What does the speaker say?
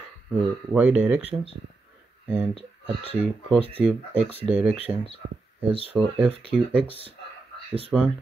Y directions and at the positive X directions. As for FQX, this one.